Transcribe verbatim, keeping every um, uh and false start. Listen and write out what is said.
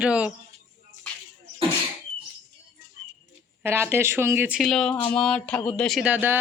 রাতের সঙ্গী ছিল আমার ঠাকুরদাসী দাদা।